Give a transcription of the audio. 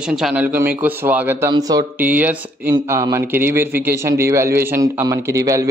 ఛానల్కు మీకు స్వాగతం. సో టీఎస్ మనకి రీవెరిఫికేషన్, రీవాల్యుయేషన్ మనకి.